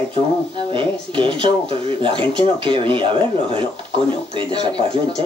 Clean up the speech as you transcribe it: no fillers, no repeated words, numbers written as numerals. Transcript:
Tú, ¿eh? Que eso la gente no quiere venir a verlo, pero coño, que desapareció entero.